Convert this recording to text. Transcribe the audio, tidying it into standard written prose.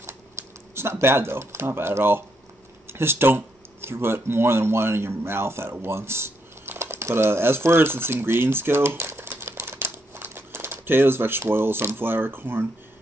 It's not bad though. Not bad at all. Just don't throw it more than one in your mouth at once. But as far as its ingredients go, potatoes, vegetable oil, sunflower, corn.